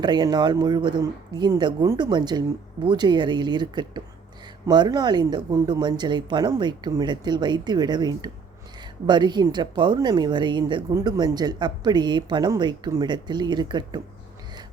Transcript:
அன்றைய நாள் முழுவதும் இந்த குண்டு மஞ்சள் பூஜை அறையில் இருக்கட்டும். மறுநாள் இந்த குண்டு மஞ்சளை பணம் வைக்கும் இடத்தில் வைத்து விட வேண்டும். வருகின்ற பௌர்ணமி வரை இந்த குண்டு மஞ்சள் அப்படியே பணம் வைக்கும் இடத்தில் இருக்கட்டும்.